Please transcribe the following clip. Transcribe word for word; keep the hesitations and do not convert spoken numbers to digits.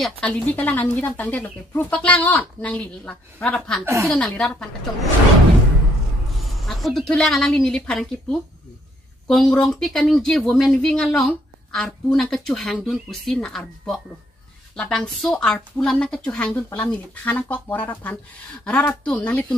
Kalili kala nani hitam tang det lo ke proof pak langon nang li la rarapan kina nang li rarapan kachong aku tu tulang alang li nili pharang kipu kongrong pi kaning je women wing along arpu nang kachu hang dun pusi na arbok lo labang so arpu lam nang kachu hang dun palam nili thana kok bora rapan raratum nang li.